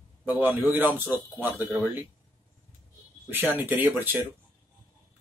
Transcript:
భగవాన్ యోగిరామ్ సురత్ కుమార్ దగ్గర వెళ్ళి విషయాన్ని తెలియపరిచారు.